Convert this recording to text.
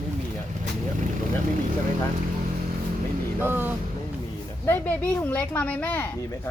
ไม่มีอ่ะอันนี้มันอยู่ตรงนี้ไม่มีใช่ไหมคะ ไม่มีเนาะไม่มีนะ ได้เบบี้ถุงเล็กมาไหมแม่ มีไหมคะ?